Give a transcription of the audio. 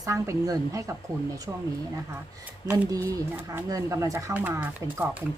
สร้างเป็นเงินให้กับคุณในช่วงนี้นะคะ เงินดีนะคะ เงินกำลังจะเข้ามาเป็นกอบเป็น